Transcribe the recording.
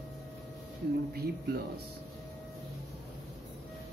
V plus.